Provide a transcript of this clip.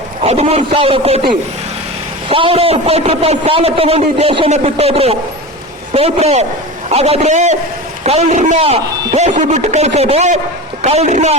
13,000 ಕೋಟಿ, ಸಾವಿರಾರು ಕೋಟಿ ರೂಪಾಯಿ ಸಾಲ ತಗೊಂಡು ಈ ದೇಶನ ಬಿಟ್ಟೋದ್ರು ಸ್ನೇಹಿತರೆ. ಹಾಗಾದ್ರೆ ಕಳ್ಳರನ್ನ ದೇಶ ಬಿಟ್ಟು ಕಳಿಸೋದು, ಕಳ್ಳರನ್ನ.